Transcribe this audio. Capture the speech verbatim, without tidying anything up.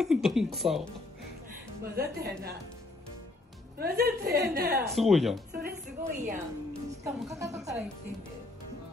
どんくさ。わざとやな。わざとやな。すごいやん。それすごいやん。しかもかかとからいってんで。